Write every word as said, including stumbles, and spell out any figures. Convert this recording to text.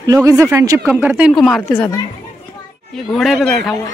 लोग इनसे फ्रेंडशिप कम करते हैं, इनको मारते ज़्यादा हैं। ये घोड़े पे बैठा हुआ है।